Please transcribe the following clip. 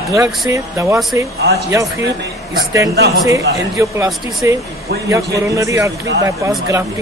Drug से, दवा से, या फिर स्टेंटिंग से, एंजियोप्लास्टी से, या coronary artery bypass grafting.